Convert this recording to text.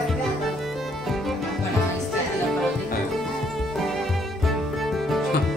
Bueno, ahí está.